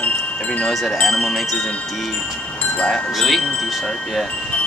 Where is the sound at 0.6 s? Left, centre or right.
Centre.